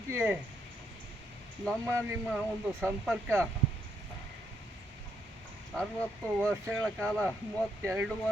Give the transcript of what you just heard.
ನಮ್ಮ ನಿಮ್ಮ ಒಂದು ಸಂಪರ್ಕ 60 ವರ್ಷಗಳ ಕಾಲ, 32.